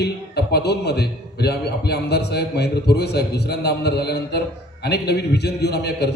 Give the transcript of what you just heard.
टप्पा 2मध्ये म्हणजे आम्ही आपले आमदार साहेब महेंद्र थोरवे साहेब दुसऱ्यांदा आमदार झाल्यानंतर अनेक नवीन व्हिजन घेऊन आम्ही या कर्जत.